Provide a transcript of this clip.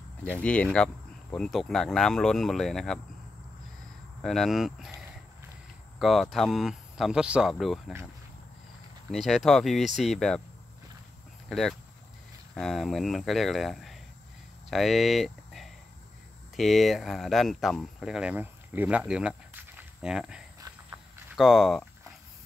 อย่างที่เห็นครับฝนตกหนักน้ำล้นหมดเลยนะครับ เพราะฉะนั้น ก็ทำทดสอบดูนะครับ นี่ใช้ท่อ PVC แบบ เขาเรียก เหมือนเขาเรียกอะไร ใช้ เทด้านต่ำเขาเรียกอะไรไหมลืมละเนี่ยฮะ ก็